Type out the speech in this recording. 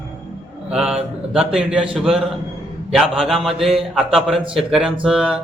Datta India sugar या भागामध्ये आतापर्यंत शेतकऱ्यांचं.